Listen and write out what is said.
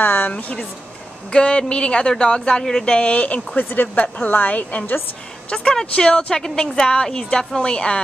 He was good meeting other dogs out here today, inquisitive but polite, and just kind of chill, checking things out. He's definitely